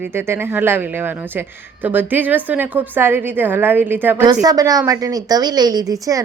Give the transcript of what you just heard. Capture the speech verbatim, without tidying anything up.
રીતે તેને હલાવી લેવાનું છે. તો બધી જ વસ્તુને ખૂબ સારી રીતે હલાવી લીધા પછી ઢોસા બનાવવા માટેની તવી લઈ લીધી છે.